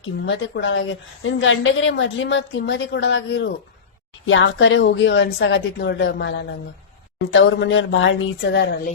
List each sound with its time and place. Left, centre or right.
0.0 s a woman's voice: left